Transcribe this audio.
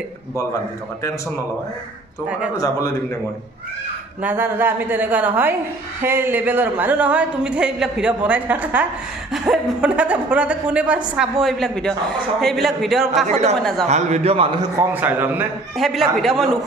বল বান্ধি থকা, টেনশ্যন নল'বা, তোমাক আৰু যাবলৈ দিম নে মই? নাজানো দা, আমি তেনেকুৱা নহয়, সেই লেভেলৰ মানুহ নহয়। তুমি সেইবিলাক ভিডিঅ' বনাই থাকা, বনাতে বনাতে কোনে বা চাব সেইবিলাক ভিডিঅ'? সেইবিলাক ভিডিঅ'ৰ কাষতে মই নাযাওঁ। ভাল ভিডিঅ' মানুহে কম চাই, জাননে? সেইবিলাক ভিডিঅ' মই।